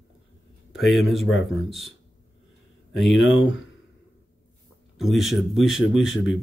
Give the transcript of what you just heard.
Pay him his reverence. And you know, we should be.